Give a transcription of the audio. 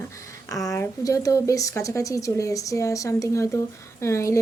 আর পুজো তো বেশ কাছাকাছি চলে এসছে, আর সামথিং হয়তো।